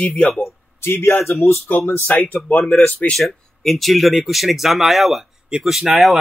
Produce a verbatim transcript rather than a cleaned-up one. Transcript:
Tibia bone. Tibia is the most common site of bone marrow aspiration in children. ये question exam में आया हुआ है, ये क्वेश्चन आया हुआ है।